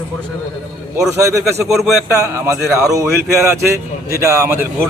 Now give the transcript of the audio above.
বড় সাহেবের কাছে করব একটা। আমাদের আরও ওয়েলফেয়ার আছে, যেটা আমাদের বোর্ড।